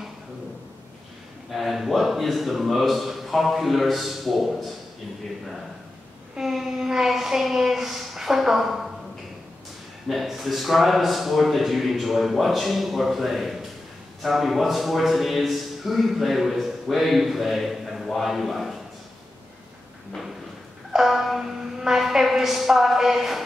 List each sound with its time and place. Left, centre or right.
1.5 s a man's voice: centre
6.3 s a woman's voice: centre
10.0 s a man's voice: centre
20.9 s a sound: centre